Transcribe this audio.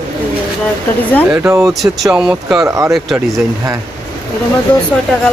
একটা ডিজাইন। এটা হচ্ছে চমৎকার আরেকটা ডিজাইন। হ্যাঁ, এটার মধ্যে 6টা।